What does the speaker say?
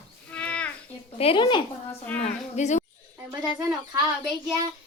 પહેર્યું ને? હા, બીજું બધા છે ને ખાવા બેસી ગયા.